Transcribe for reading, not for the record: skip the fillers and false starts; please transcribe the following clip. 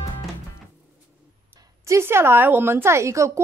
接下来，我们在一个锅。